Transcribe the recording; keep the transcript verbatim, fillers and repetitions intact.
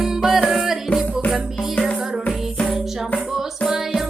ಬರಾರಿ ನಿಪು ಗಂಭೀರ ಕರುಣಿ ಶಂಭೋ ಸ್ವಯಂ.